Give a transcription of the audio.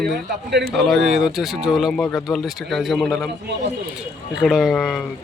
అలాగే ఇది వచ్చేసి జోగులాంబ గద్వాల డిస్టిక్ ఐజ మండలం. ఇక్కడ.